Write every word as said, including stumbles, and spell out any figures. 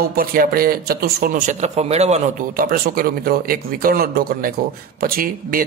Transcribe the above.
ઉપરથી આપણે ચતુષ્કોણનું ક્ષેત્રફળ મેળવવાનું હતું, તો આપણે શું કર્યું મિત્રો? એક વિકર્ણ ડ્રો કરી નાખ્યો, પછી બે.